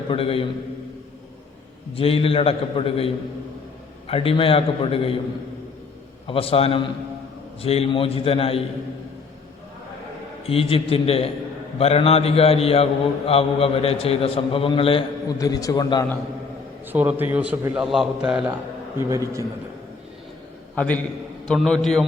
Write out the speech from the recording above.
പ്പെടുകയും ജയിലിലടക്കപ്പെടുകയും അടിമയാക്കപ്പെടുകയും അവസാനം ജയിൽ മോചിതനായി ഈജിപ്തിന്റെ ഭരണാധികാരിയാവുക വരെ ചെയ്ത സംഭവങ്ങളെ ഉദ്ധരിച്ചുകൊണ്ടാണ് സൂറത്ത് യൂസുഫിൽ അള്ളാഹു തആല വിവരിക്കുന്നത്. അതിൽ 99.